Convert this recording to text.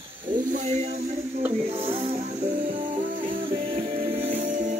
ओ माया मैनू याद आवे।